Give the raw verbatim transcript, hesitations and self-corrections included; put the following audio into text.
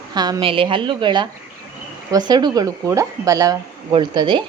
ಆಮೇಲೆ ಹಲ್ಲುಗಳ ಒಸಡುಗಳು ಕೂಡ ಬಲಗೊಳ್ತದೆ.